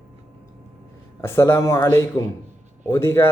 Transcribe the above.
আসসালামু আলাইকুম। অধিকার।